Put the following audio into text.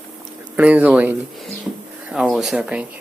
અને જો એની આવો છે કંઈક.